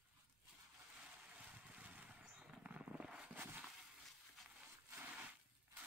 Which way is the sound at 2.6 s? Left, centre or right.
Right.